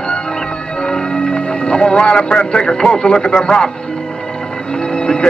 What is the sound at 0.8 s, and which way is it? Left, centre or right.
Music, left.